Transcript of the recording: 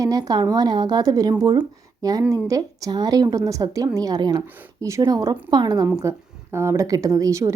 എന്നെ കാണുവാനാകാതെ വരുമ്പോഴും ഞാൻ നിന്റെ ചാരയുണ്ടെന്ന സത്യം നീ അറിയണം. ഈശോയുടെ ഉറപ്പാണ് നമുക്ക് അവിടെ കിട്ടുന്നത്. ഈശോ.